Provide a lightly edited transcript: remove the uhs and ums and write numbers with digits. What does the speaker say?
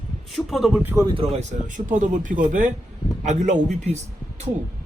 Super double pickup이 들어가 있어요. Super double pickup에 아귤라 OBP2.